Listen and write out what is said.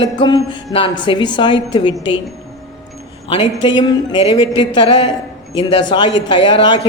நான் செவிசாய்த்து விட்டேன். அனைத்தையும் நிறைவேற்றித்தர இந்த சாயி தயாராகி.